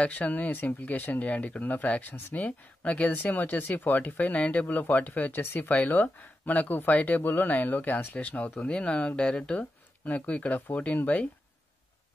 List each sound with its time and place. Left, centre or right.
0.0 s speech: left